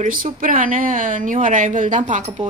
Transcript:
ஒரு சூப்பரான new arrival தான் பார்க்க போகிறோம்.